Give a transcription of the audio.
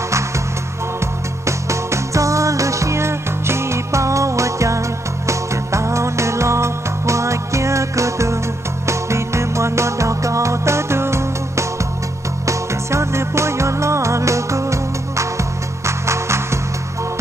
Cho lừa xia chỉ bao qua chàng, chỉ tao nửa lo qua kia cứ từ vì nửa mòn lon đau cao tới tu, cho nửa bùa yo lo lừa cu.